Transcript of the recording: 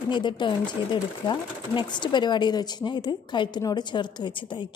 ഇനി ഇത് ടേൺ ചെയ്തെടുക്കുക. നെക്സ്റ്റ് പരിപാടി എന്ന് വെച്ച് കഴിഞ്ഞാൽ ഇത് കഴുത്തിനോട് ചേർത്ത് വെച്ച് തയ്ക്കുക.